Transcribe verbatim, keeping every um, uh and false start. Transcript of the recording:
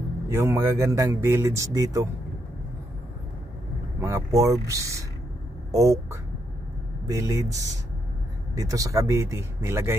Yung magagandang village dito, mga Forbes, Oak Village dito sa Cavite, nilagay.